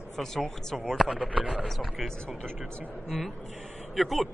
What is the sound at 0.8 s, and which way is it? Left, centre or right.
Speech, centre.